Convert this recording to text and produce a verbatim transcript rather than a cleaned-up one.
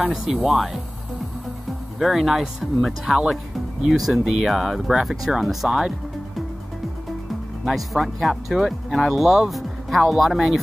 Kind of see why. Very nice metallic use in the, uh, the graphics here on the side. Nice front cap to it. And I love how a lot of manufacturers